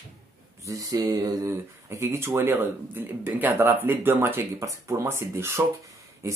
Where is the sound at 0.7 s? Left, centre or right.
Right.